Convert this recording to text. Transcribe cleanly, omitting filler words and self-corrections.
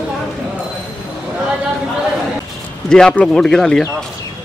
जी, आप लोग वोट गिरा लिया?